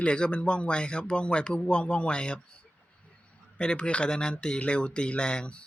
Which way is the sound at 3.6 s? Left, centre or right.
Left.